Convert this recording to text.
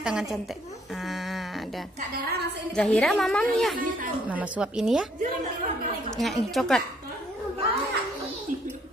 Tangan cantik. Ah, ada. Zahira mama ya. Mama suap ini ya. Nah, ini coklat.